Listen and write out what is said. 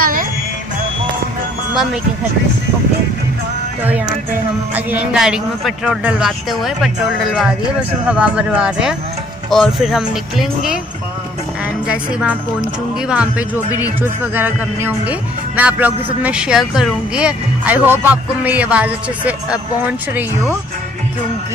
Mummy के घर पे। ओके, तो यहाँ पे हम अगेन गाड़ी में पेट्रोल डलवाते हुए, पेट्रोल डलवा दिए, बस हम हवा भरवा रहे हैं और फिर हम निकलेंगे। एंड जैसे ही वहाँ पहुँचूँगी, वहाँ पे जो भी रिचुअल्स वगैरह करने होंगे मैं आप लोगों के साथ मैं शेयर करूँगी। I hope आपको मेरी आवाज़ अच्छे से पहुँच रही हो, क्योंकि।